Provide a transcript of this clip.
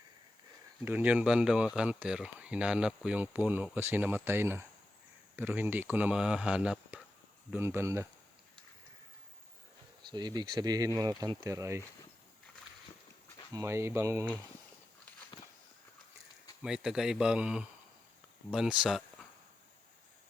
Doon yun banda, mga kanter, hinanap ko yung puno kasi namatay na. Pero hindi ko na mahanap doon banda. So ibig sabihin, mga kanter, ay may taga-ibang bansa.